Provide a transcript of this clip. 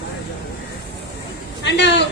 And.